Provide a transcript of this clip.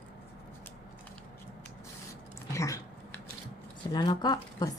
ค่ะ เสร็จแล้วเราก็เปิด